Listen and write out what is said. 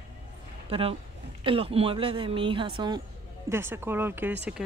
Pero los muebles de mi hija son de ese color, quiere decir que